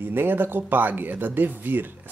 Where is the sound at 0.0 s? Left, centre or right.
Right.